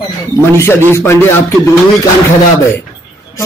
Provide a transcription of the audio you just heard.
मनीषा देशपांडे, आपके दोनों ही कान खराब है।